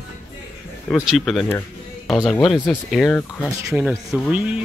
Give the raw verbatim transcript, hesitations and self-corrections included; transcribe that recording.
It was cheaper than here. I was like, what is this? Air Cross Trainer three?